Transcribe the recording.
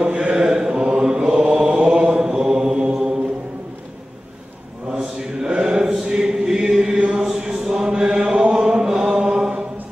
Και τον λόγο. Βασιλεύσει Κύριος εις τον αιώνα.